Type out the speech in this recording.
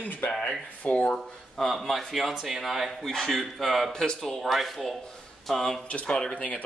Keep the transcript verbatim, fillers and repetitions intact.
Bag for uh, my fiance and I. We shoot uh, pistol, rifle, um, just about everything at the